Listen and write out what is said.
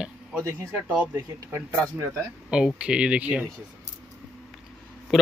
और देखिए इसका टॉप देखिए कंट्रास्ट में रहता है। ओके, ये देखिए। ये देखिए सर। पूरा।